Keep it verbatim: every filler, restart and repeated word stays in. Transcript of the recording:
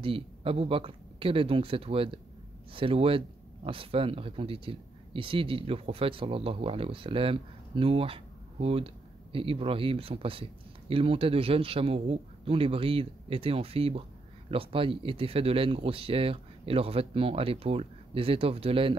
Dit: Abou Bakr, quel est donc cette oued? C'est l'oued Asfan, répondit-il. Ici, dit le prophète sallallahu alayhi wa sallam, Nuh, Hud et Ibrahim sont passés. Ils montaient de jeunes chameaux roux dont les brides étaient en fibre, leurs pagnes étaient faites de laine grossière et leurs vêtements à l'épaule, des étoffes de laine.